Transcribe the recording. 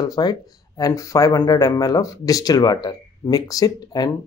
Sulphite and 500 ml of distilled water. Mix it and